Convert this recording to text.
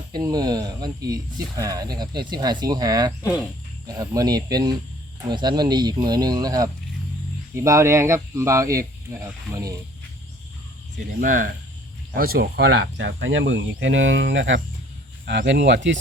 เป็นมือวันที่15นะครับ15สิงหา นะครับมื้อนี้เป็นมื้อสันวันดีอีกมื้อหนึ่งนะครับ ที่บ่าวแดงกับบ่าวเอกนะครับมื้อนี้ สิได้มา ขอโชคขอลาภจากพญาบึ้งอีกเทื่อนึงนะครับ เป็นงวดที่